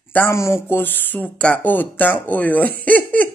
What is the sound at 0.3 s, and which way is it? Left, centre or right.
Speech, left.